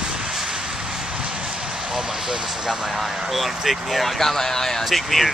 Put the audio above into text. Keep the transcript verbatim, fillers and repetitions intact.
Oh my goodness, I got my eye on. Hold on, I'm taking the Oh, I got my eye on. Taking the